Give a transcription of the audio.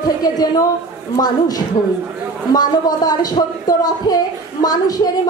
থেকে যেন মানুষ হই, মানবতার সত্য রথে মানুষের।